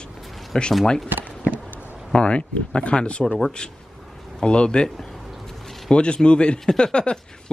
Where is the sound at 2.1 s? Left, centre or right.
Left.